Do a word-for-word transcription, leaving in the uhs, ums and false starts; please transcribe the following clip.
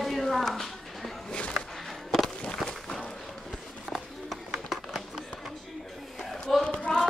Do wrong? Well, the problem.